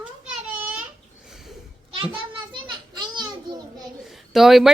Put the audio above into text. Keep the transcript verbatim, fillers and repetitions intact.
તો હવે.